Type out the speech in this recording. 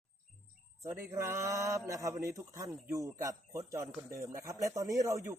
สวัสดีครับนะครับ วันนี้ทุกท่านอยู่กับโค้ชจอห์นคนเดิมนะครับ และตอนนี้เราอยู่